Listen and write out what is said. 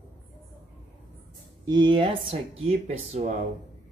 E essa aqui, pessoal,